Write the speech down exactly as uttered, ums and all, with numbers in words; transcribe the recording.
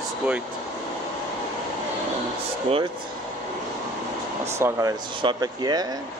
Biscoito. Biscoito. Olha só, galera, esse shopping aqui é.